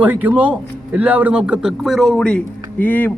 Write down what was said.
വഹിക്കുന്നു. എല്ലാവരും നമുക്ക് തക്ബീറോടുകൂടി ഈ